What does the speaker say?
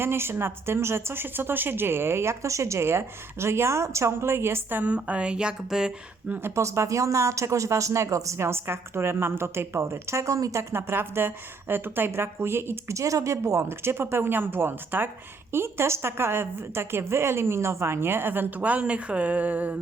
Się nad tym, że co to się dzieje, jak to się dzieje, że ja ciągle jestem jakby pozbawiona czegoś ważnego w związkach, które mam do tej pory. Czego mi tak naprawdę tutaj brakuje i gdzie robię błąd, gdzie popełniam błąd, tak? I też takie wyeliminowanie ewentualnych